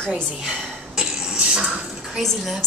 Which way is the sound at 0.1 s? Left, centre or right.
Centre.